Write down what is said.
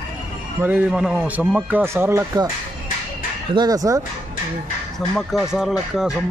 మరి మనం సమ్మక్క సారలమ్మ ఇదేగా సార్, సమ్మక్క సారలమ్మ.